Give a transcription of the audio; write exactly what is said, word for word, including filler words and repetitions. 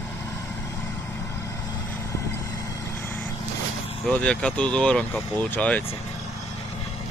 От яка тут оранка виходить.